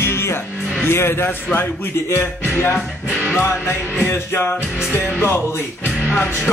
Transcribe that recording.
Yeah, that's right, we the FBI. My name is John Stamboli. I'm